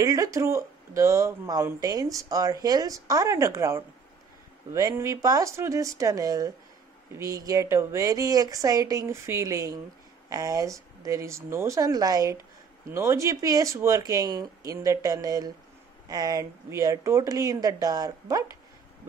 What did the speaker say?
Drilled through the mountains or hills or underground. When we pass through this tunnel, we get a very exciting feeling as there is no sunlight, no GPS working in the tunnel, and we are totally in the dark. But